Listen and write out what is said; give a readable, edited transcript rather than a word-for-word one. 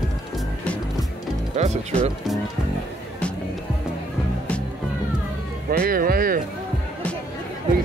That's a trip. Right here, right here.